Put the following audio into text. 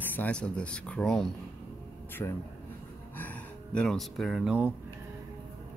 Size of this chrome trim. They don't spare no.